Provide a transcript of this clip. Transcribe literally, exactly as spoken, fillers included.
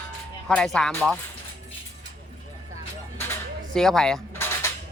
เท่าไหรสามบอ สี่กับไผ่อะ